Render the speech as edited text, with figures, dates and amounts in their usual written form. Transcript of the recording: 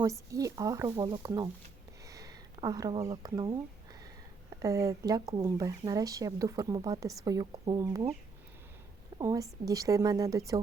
Ось і агроволокно. Агроволокно для клумби. Нарешті я буду формувати свою клумбу. Ось, дійшли в мене до цього.